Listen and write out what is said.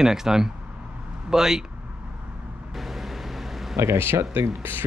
You next time. Bye. Like I shut the